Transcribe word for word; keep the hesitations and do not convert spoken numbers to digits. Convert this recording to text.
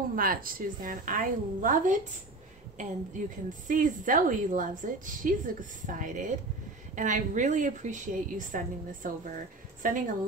Much, Suzanne. I love it. And you can see Zoe loves it. She's excited. And I really appreciate you sending this over, sending a